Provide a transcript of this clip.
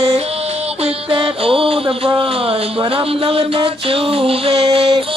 With that older broad, but I'm loving that juvie.